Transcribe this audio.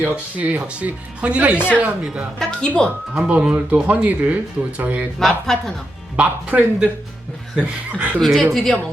역시 역시 honey가 있어야 합니다. 딱 기본. 한번 오늘 또 honey를 또 저의 맛 파트너. 맛 friend. 네. 이제 드디어.